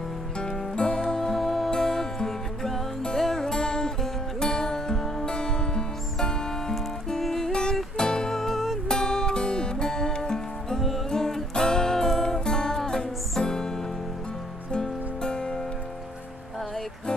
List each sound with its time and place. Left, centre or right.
0.4 s music: left
7.1 s music: centre
8.0 s music: centre
8.8 s music: centre